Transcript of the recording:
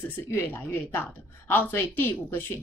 是越来越大的。好，所以第五个选。